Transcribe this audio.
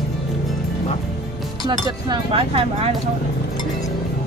នៅចិត្តឆ្នាំងបាយថែមបាយរហូត។